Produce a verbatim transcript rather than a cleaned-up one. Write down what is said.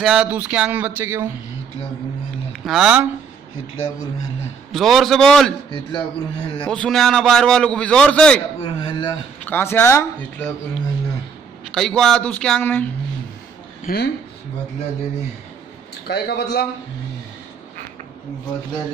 से आया तू उसके आंग में बच्चे क्यों? हिटलापुर महला। हाँ, हिटलापुर महला। जोर से बोल। हिटलापुर महला। वो सुने आना बाहर वालों को भी जोर से। हिटलापुर महला। कहाँ से आया? हिटलापुर महला। कहीं को आया तू उसके आंग में? हम्म, बदला लेने। कहीं का बदला? बदला।